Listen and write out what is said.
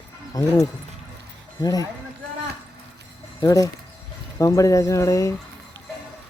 അങ്ങനെ നോക്ക്. എവിടെ എവിടെ പാമ്പാടി രാജൻ എവിടെ?